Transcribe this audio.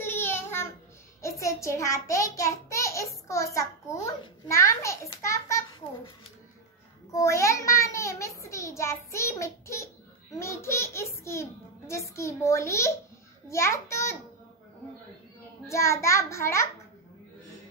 इसलिए हम इसे चिढ़ाते, कहते इसको सक्कू, नाम है इसका कक्कू। कोयल माने मिश्री जैसी मीठी मीठी इसकी जिसकी बोली, यह तो ज्यादा भड़क।